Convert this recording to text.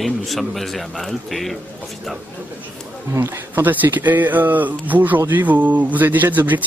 Nous sommes basés à Malte et profitables. Fantastique. Et vous aujourd'hui, vous avez déjà des objectifs?